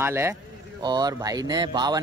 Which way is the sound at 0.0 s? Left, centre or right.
Centre.